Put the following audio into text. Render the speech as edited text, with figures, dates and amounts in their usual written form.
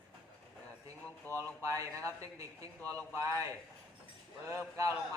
ทิ้งลงตัวลงไปนะครับ เทคนิคทิ้งตัวลงไป ปึ๊บก้าวลงมา